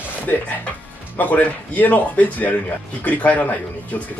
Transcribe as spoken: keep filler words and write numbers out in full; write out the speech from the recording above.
で、まあこれね、家のベンチでやるにはひっくり返らないように気をつけて。